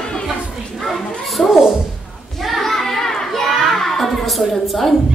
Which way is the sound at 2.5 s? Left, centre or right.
Centre.